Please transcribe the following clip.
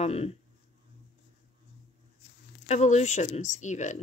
Evolutions, even.